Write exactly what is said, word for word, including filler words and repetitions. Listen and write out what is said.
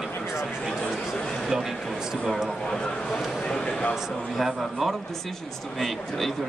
twenty-first century tools, logging tools to go along with it. So we have a lot of decisions to make, either.